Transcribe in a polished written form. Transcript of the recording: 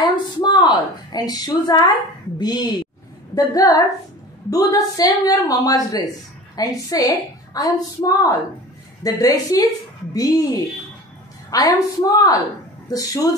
I am small and shoes are big. The girls do the same your mama's dress and say, I am small. The dress is big. I am small. The shoes